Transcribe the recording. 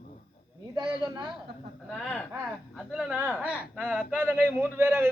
நீ தான் சொன்ன. அண்ணா, அதுலண்ணா நாங்க அக்கா தங்கை 3 பேராக.